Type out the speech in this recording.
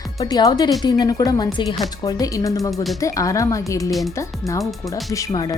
But ಯಾವುದೇ ರೀತಿಯಿಂದನೂ ಕೂಡ ಮನಸ್ಸಿಗೆ ಹಚ್ಕೊಳ್ಳದೆ ಇನ್ನೊಂದು ಮಗು ಜೊತೆ ಆರಾಮಾಗಿ ಇರಲಿ ಅಂತ ನಾವು ಕೂಡ ವಿಶ್ ಮಾಡೋಣ.